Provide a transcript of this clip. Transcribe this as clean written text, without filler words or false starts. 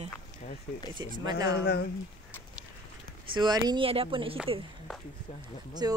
That's it semalam. So hari ni ada apa nak cerita? So.